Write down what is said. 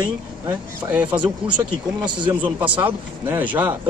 Vem, né, fazer o curso aqui, como nós fizemos no ano passado, né, já.